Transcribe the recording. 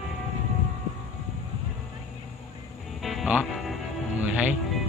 Đó, mọi người thấy.